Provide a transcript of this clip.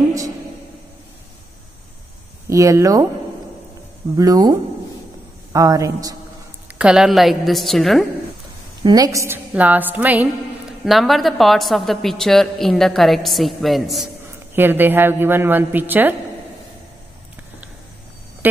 Yellow, blue, orange. Color like this, children. Next, last main, number the parts of the picture in the correct sequence. Here they have given one picture.